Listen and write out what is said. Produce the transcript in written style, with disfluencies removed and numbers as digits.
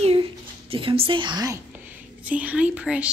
Here, to come say hi. Say hi, Precious.